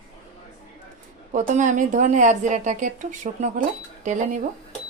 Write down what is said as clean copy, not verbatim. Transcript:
প্রথমে আমি ধনে আর জিরাটাকে একটু শুকনো খোলায় টেলে নিব।